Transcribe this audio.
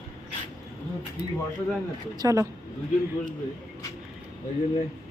ভরসা যায় না তো। চলো। দুজন বসবে ওই জন্য।